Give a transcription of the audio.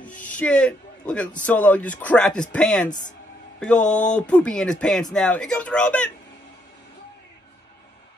Shit. Look at Solo, he just crapped his pants. Big old poopy in his pants now. Here comes Roman.